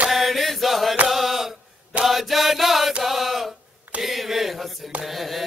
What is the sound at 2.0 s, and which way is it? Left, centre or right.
Music, centre.